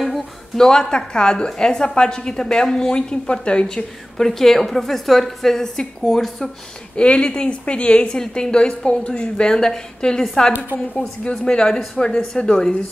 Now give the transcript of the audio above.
No atacado. Essa parte aqui também é muito importante, porque o professor que fez esse curso, ele tem experiência, ele tem 2 pontos de venda, então ele sabe como conseguir os melhores fornecedores.